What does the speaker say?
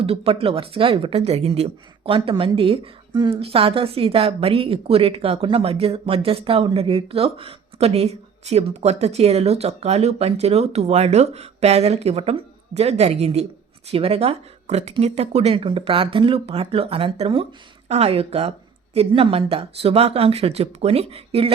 దుప్పట్లు వరుసగా ఇవ్వటం జరిగింది. కొంతమంది సాదా సీదా మరీ ఎక్కువ రేటు కాకుండా మధ్యస్థ ఉన్న రేటుతో కొన్ని కొత్త చీరలు, చొక్కాలు, పంచెలు, తువ్వాళ్ళు పేదలకు ఇవ్వటం జరిగింది. చివరగా కృతజ్ఞత కూడినటువంటి ప్రార్థనలు, పాటలు అనంతరము ఆ యొక్క చిన్న మంద శుభాకాంక్షలు చెప్పుకొని ఇళ్ళ.